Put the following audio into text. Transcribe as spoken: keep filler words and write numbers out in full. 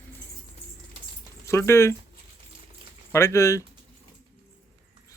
சுருட்டி வை, மடக்கி வை.